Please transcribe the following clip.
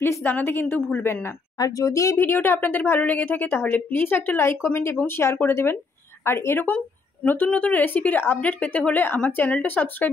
Please জানাতে কিন্তু ভুলবেন না। আর যদি এই ভিডিওটা আপনাদের ভালো লেগে থাকে তাহলে প্লিজ একটা লাইক, কমেন্ট এবং শেয়ার করে দেবেন। আর এরকম নতুন নতুন রেসিপির আপডেট পেতে হলে আমার চ্যানেলটা সাবস্ক্রাইব।